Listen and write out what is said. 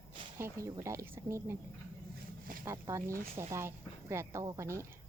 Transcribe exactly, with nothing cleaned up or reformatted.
ให้เขาอยู่ได้อีกสักนิดนึงแต่ตัดตอนนี้เสียดายเผื่อโตกว่านี้